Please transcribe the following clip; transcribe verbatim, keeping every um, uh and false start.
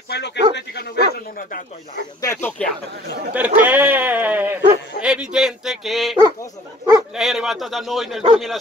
Quello che Atletica Novese non ha dato ai Lions, detto chiaro, perché è evidente che lei è arrivata da noi nel duemilasei.